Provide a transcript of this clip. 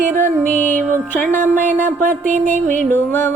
నీవు క్షణమైన పతిని విడువ.